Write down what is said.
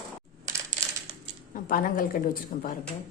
நான் பனங்கல்கண்டு வச்சுருக்கேன் பாருங்கள்.